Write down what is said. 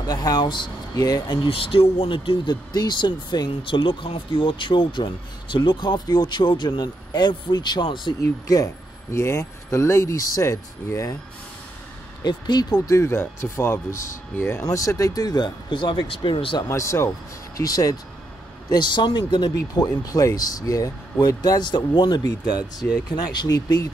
The house, yeah, and you still want to do the decent thing to look after your children, to look after your children and every chance that you get, yeah. The lady said, yeah, if people do that to fathers, yeah, and I said they do that because I've experienced that myself. She said there's something going to be put in place, yeah, where dads that want to be dads, yeah, can actually be.